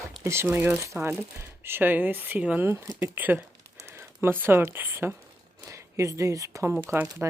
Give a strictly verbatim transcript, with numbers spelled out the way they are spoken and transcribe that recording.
Eşime gösterdim. Şöyle Silva'nın ütü masa örtüsü. yüzde yüz pamuk arkadaşlar.